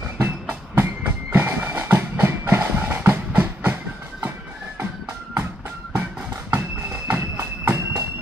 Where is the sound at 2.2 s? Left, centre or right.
Right.